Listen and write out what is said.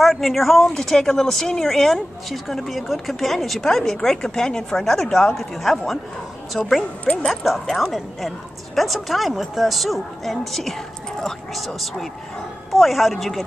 In your home to take a little senior in. She's going to be a good companion. She'll probably be a great companion for another dog if you have one. So bring that dog down and spend some time with Sue. And she, oh, you're so sweet. Boy, how did you get